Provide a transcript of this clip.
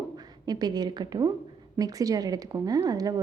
இப்போ இது இருக்கட்டும். மிக்ஸி ஜார் எடுத்துக்கோங்க. அதில்